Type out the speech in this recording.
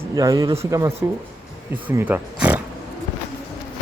야유를 실감할 수 있습니다.